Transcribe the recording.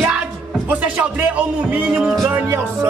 Você é Sheldry ou no mínimo um Daniel San.